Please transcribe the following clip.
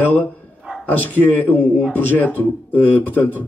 Acho que é um projeto, portanto,